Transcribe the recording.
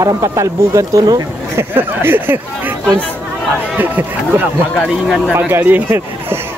Parang patalbugan to, no? Ano lang, pagalingan na lang. Pagalingan.